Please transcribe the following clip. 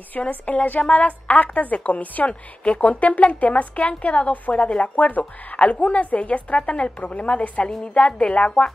En las llamadas actas de comisión, que contemplan temas que han quedado fuera del acuerdo. Algunas de ellas tratan el problema de salinidad del agua.